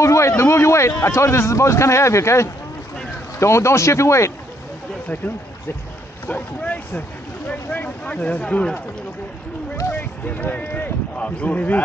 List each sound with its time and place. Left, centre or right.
0.0 s a sound: left
0.4 s speech: left
6.2 s speech: left
9.8 s speech: left